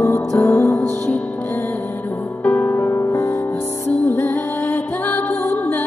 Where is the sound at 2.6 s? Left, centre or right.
Left.